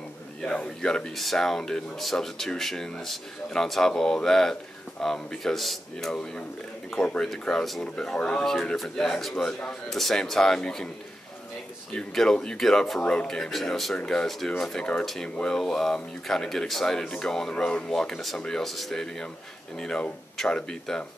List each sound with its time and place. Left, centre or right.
0.4 s speech: centre
1.1 s a man's voice: centre
7.2 s a man's voice: centre
9.5 s speech: centre
9.8 s speech: centre
11.9 s speech: centre
13.0 s speech: centre